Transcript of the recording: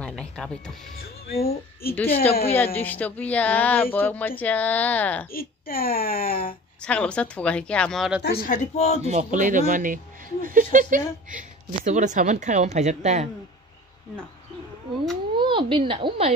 Nai nai kabui tong. Dusto buya, dusto buya, boyok macha. Ita. Sakla bwsa thuka hai khe ama oro twi mokolwi rwmani. Dusto bura saman kha phaijak ta. No. Oh, bina, oh my.